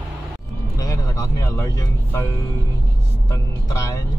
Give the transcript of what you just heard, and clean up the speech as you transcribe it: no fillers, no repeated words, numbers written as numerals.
ហ្នឹងហើយអ្នកទាំងអស់គ្នាឥឡូវយើងទៅស្ទឹងត្រែង។